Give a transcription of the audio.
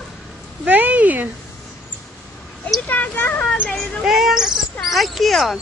Vem! Ele tá agarrando, ele não quer deixar tocar. Aqui, ó.